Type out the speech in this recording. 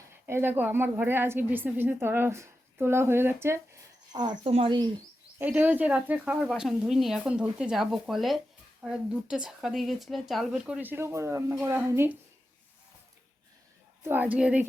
এই দেখো আমার ঘরে আজকে বিছনা ফিছনা তোলা হয়ে গেছে। আর তোমার এইটা হচ্ছে রাত্রে খাওয়ার বাসন ধুইনি, এখন ধুইতে যাবো কলে। আর দুধটা ছাকা দিয়ে গেছিলো, চাল বের করেছিল, রান্না করা হয়নি। তো আজকে দেখি।